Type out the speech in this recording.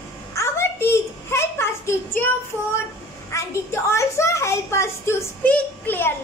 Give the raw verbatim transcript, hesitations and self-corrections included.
Our teeth help us to chew food and it also helps us to speak clearly.